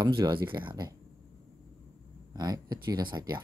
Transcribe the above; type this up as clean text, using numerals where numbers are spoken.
Tắm rửa gì cả đây. Đấy, rất chi là sạch đẹp.